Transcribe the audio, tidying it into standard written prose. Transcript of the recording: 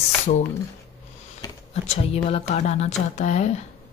Soul. अच्छा, ये वाला कार्ड आना चाहता है।